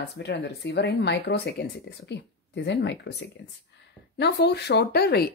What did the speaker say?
Transmitter and the receiver in microseconds it is. Okay, it is in microseconds. Now for shorter